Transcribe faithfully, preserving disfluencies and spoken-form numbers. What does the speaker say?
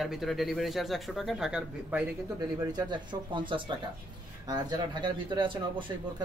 ভিতরে delivery charge একশো টাকা, ঢাকার বাইরে কিন্তু ডেলিভারি চার্জ একশো পঞ্চাশ টাকা। আর যারা ঢাকার ভিতরে আছেন অবশ্যই বোরখা।